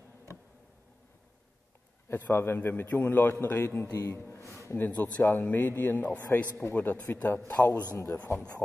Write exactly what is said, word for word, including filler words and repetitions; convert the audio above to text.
Etwa wenn wir mit jungen Leuten reden, die in den sozialen Medien, auf Facebook oder Twitter Tausende von Freunden.